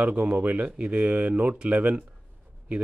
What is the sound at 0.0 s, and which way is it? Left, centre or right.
Speech, right.